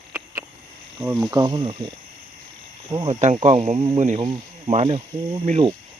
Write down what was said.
เอาไว้มันเก่าพุ่นเหรอพี่ โอ้ตั้งกล้องผมมื้อนี้ผมหมาเนี่ยโอ้มีลูก